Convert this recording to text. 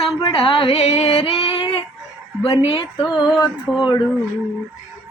સંભળાવે રે, બને તો થોડું.